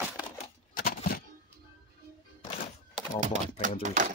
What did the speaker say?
All Black Panthers.